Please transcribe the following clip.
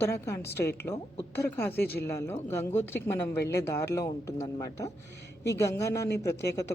ఉత్తరాఖండ్ స్టేట్లో ఉత్తరకాశీ జిల్లాలో గంగోత్రికి మనం వెళ్ళే దారిలో ఉంటుందన్నమాట. ఈ గంగానాని ప్రత్యేకత.